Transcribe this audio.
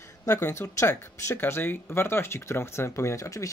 Na końcu check przy każdej wartości, którą chcemy pominąć. Oczywiście.